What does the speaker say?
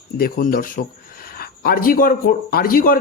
দেখুন দর্শক, আরজিকর।